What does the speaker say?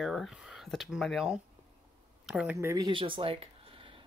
At the tip of my nail. Or like maybe he's just like